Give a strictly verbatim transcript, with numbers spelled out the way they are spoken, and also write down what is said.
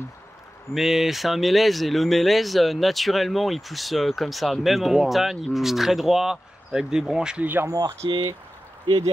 Mais c'est un mélèze et le mélèze, naturellement, il pousse comme ça. Même en Droit, hein. montagne, il pousse Mmh. très droit, avec des branches légèrement arquées et des